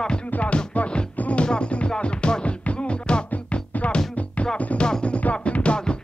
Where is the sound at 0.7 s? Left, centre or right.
Left.